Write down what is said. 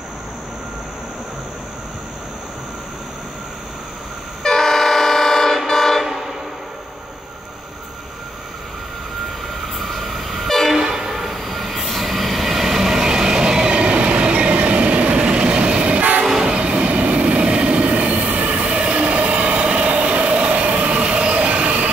(no speech)